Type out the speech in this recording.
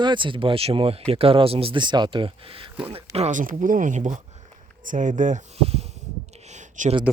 Бачимо, яка разом з 10-ю. Вони разом побудовані, бо ця йде через.